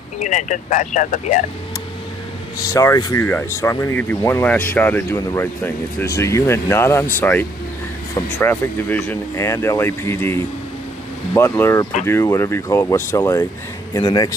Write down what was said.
unit dispatched as of yet. Sorry for you guys. So I'm going to give you one last shot at doing the right thing. If there's a unit not on site from Traffic Division and LAPD, Butler, Purdue, whatever you call it, West LA, in the next